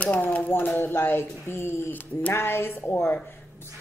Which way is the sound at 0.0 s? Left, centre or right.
Left.